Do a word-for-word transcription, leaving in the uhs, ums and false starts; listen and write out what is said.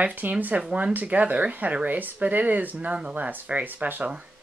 Five teams have won together at a race, but it is nonetheless very special.